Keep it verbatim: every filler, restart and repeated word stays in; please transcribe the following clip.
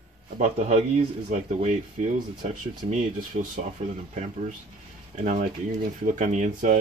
About the Huggies is like the way it feels, the texture. To me, it just feels softer than the Pampers. And I like, even if you look on the inside,